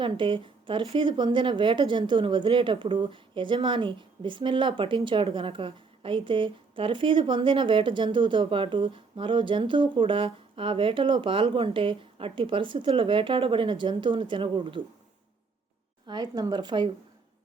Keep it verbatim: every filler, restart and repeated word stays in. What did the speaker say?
ఎందుకంటే తర్ఫీదు పొందిన వేట జంతువును వదిలేటప్పుడు యజమాని బిస్మిల్లా పఠించాడు గనక. అయితే తర్ఫీదు పొందిన వేట జంతువుతో పాటు మరో జంతువు కూడా ఆ వేటలో పాల్గొంటే అట్టి పరిస్థితుల్లో వేటాడబడిన జంతువును తినకూడదు. ఆయత్ నంబర్ ఫైవ్.